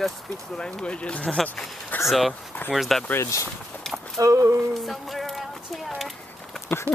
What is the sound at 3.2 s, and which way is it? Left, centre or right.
Speech, left.